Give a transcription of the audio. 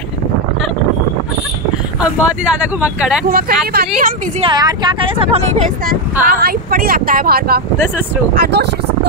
हम बहुत ही ज्यादा घुमक्कड़ है। घुमक्कड़ की बात नहीं, हम बिजी है यार, क्या करें, सब हमें भेजते हैं। हाँ। आई पड़ी रहता है बाहर का। This is true. और दो।